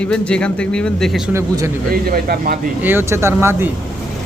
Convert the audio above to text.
নিবেন, যেখান থেকে নিবেন দেখে শুনে বুঝে নেবেন। এই যে ভাই তার মাদি। এই হচ্ছে তার মাদি।